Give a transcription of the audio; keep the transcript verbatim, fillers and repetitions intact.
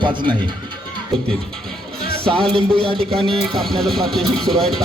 पाच नाही होतील. सहा लिंबू या ठिकाणी कापण्याचं प्रात्यक्षिक सुरू आहे.